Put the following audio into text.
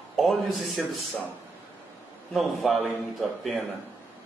Olhos e sedução não valem muito a pena.